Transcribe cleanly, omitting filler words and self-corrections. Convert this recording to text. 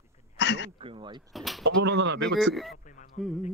本物ならベゴつ。